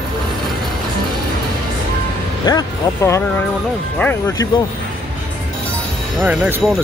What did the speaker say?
Yeah, up $191. All right, we're gonna keep going. All right, next bonus.